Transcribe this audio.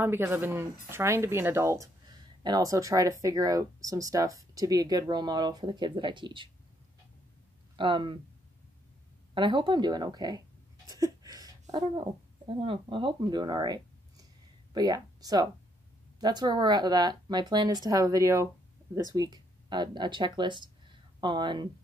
Because I've been trying to be an adult and also try to figure out some stuff to be a good role model for the kids that I teach. And I hope I'm doing okay. I don't know. I hope I'm doing all right. But yeah, so that's where we're at with that. My plan is to have a video this week, a checklist on